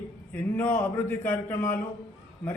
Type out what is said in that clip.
ఎన్నో అభివృద్ధి కార్యక్రమాలు. మరి.